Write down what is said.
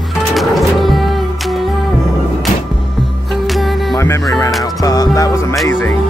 My memory ran out, but that was amazing.